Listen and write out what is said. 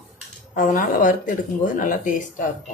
அதனால் வறுத்து எடுக்கும்போது நல்லா டேஸ்ட்டாக இருக்கும்.